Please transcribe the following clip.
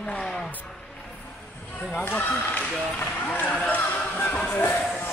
Tem água aqui?